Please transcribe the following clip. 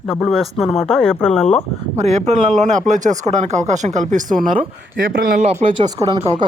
డబ్బులు వేస్తుందన్నమాట ఏప్రిల్ నెలలో. మరి ఏప్రిల్ నెలలోనే అప్లై చేసుకోవడానికి అవకాశం కల్పిస్తూ ఉన్నారు. ఏప్రిల్ నెలలో అప్లై చేసుకోవడానికి అవకాశం.